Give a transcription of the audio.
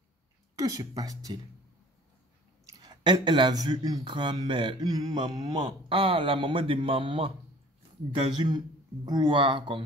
Que se passe-t-il? Elle a vu une grand-mère, une maman, ah, la maman des mamans, dans une gloire comme